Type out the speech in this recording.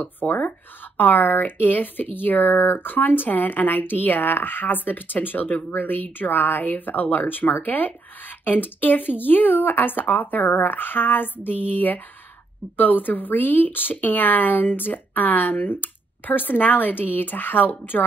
Look for are if your content and idea has the potential to really drive a large market, and if you as the author has the both reach and personality to help